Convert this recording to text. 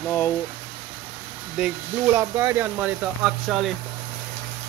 Now, the Bluelab Guardian monitor actually